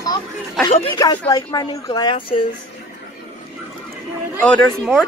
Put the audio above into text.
I hope you guys like my new glasses. Oh, there's more.